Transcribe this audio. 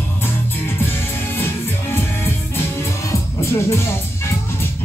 Check it out.